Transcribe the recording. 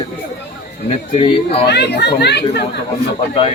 নেত্রী আমাদের মুখ্যমন্ত্রী মমতা বন্দ্যোপাধ্যায়।